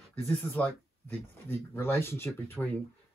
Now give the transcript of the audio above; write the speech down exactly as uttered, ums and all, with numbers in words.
Is this is like the, the relationship between